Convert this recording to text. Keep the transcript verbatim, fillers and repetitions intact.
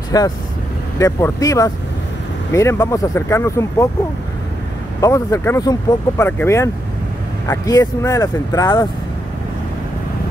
Deportivas. Miren, vamos a acercarnos un poco. Vamos a acercarnos un poco para que vean. Aquí es una de las entradas.